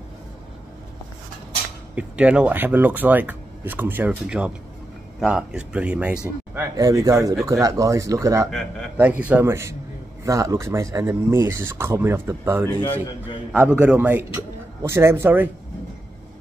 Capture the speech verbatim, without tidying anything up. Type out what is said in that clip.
If you don't know what heaven looks like, just come Shere Punjab. That is bloody amazing. There we go. Look at that, guys. Look at that. Thank you so much. That looks amazing. And the meat is just coming off the bone easy. Have a good one, mate. What's your name, sorry?